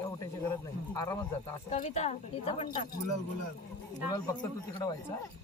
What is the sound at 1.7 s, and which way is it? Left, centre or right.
Speech, left.